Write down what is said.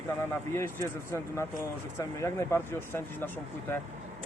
Grana na wyjeździe ze względu na to, że chcemy jak najbardziej oszczędzić naszą płytę.